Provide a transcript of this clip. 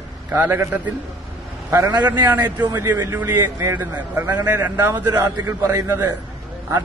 കാലഘട്ടത്തിൽ ഭരണഘടനയാണ് ഏറ്റവും വലിയ വെല്ലുവിളിയെ നേരിടുന്നത്. ഭരണഘടനയുടെ രണ്ടാമത്തെ ഒരു ആർട്ടിക്കിൾ പറയുന്നത്,